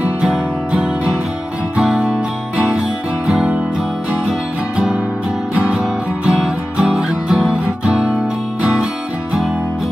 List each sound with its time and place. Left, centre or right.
0.2 s music: centre
4.7 s music: centre
5.8 s music: centre